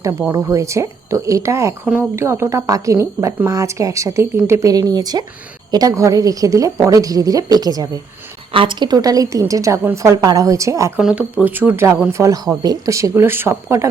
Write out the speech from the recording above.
বড় হয়েছে। তো এটা এখনও অবধি অতটা পাকেনি, বাট মা আজকে একসাথেই তিনটে পেরে নিয়েছে। এটা ঘরে রেখে দিলে পরে ধীরে ধীরে পেকে যাবে। আজকে টোটালি তিনটে ড্রাগন ফল পাড়া হয়েছে, এখনও তো প্রচুর ড্রাগন ফল হবে, তো সেগুলো সবকটা।